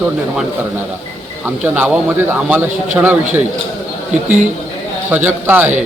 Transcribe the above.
निर्माण करणारा, आमच्या नावामध्येच आम्हाला शिक्षणाविषयी किती सजगता आहे.